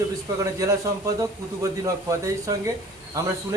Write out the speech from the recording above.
24 পরগনা জেলা সম্পাদক কুতুবউদ্দিন হক ফতেহির সঙ্গে আমরা শুনে।